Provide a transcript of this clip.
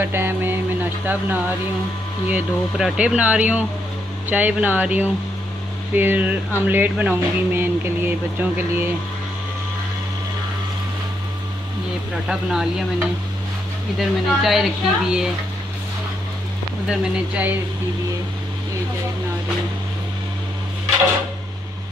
Time है, मैं नाश्ता बना रही हूँ। ये दो पराठे बना रही हूँ, चाय बना रही हूँ, फिर आमलेट बनाऊँगी मैं इनके लिए, बच्चों के लिए। ये पराठा बना लिया मैंने। इधर मैंने चाय रखी हुई है, उधर मैंने चाय रखी हुई है, ये चाय बना रही हूँ।